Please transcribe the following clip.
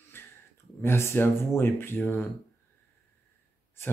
Merci à vous et puis ça.